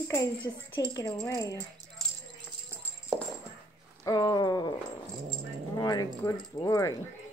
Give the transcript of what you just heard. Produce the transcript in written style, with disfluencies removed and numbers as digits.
You guys just take it away. Oh, what a good boy.